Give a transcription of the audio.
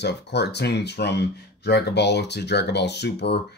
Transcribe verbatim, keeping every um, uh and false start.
Of cartoons from Dragon Ball to Dragon Ball Super.